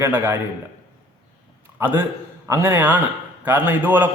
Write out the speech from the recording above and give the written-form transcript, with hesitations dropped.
കാര്യമില്ല. അത് അങ്ങനെയാണ്. കാരണം ഇതുപോലെ.